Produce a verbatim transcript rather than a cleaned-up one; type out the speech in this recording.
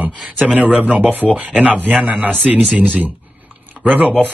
Sɛ me ne Reverend Ɔbɔfoɔ ɛna Viana na sei ne sei ne sei. Reverend Ɔbɔfoɔ.